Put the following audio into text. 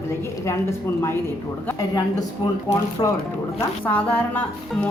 അതിലേക്ക് 2 സ്പൂൺ മൈദ ഇട്ട് കൊടുക്കുക. 2 സ്പൂൺ കോൺഫ്ലവർ ഇട്ട് കൊടുക്കുക. സാധാരണ.